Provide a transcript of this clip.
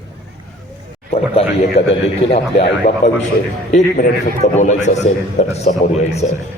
पण काही एखाद्या लेकीला आपल्या आईबापाविषयी एक मिनिट फक्त बोलायचं असेल तर समोर यायचं.